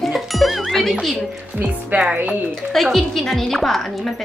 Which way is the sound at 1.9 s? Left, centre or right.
Right.